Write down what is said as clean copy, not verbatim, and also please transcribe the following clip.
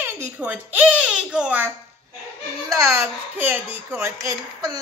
Candy corns. Igor loves candy corn and.